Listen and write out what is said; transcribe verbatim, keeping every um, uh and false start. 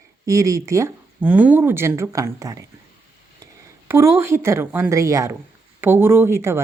ಈ ರೀತಿಯ ಮೂರು ಜನರು ಕಾಣ್ತಾರೆ. ಪುರೋಹಿತರು ಅಂದರೆ ಯಾರು? ಪೌರೋಹಿತ.